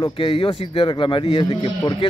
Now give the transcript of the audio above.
Lo que yo sí te reclamaría es de que por qué